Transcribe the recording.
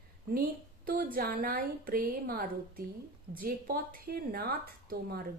নিত্য জানাই প্রেম আরতি, যে পথে নাথ তোমার।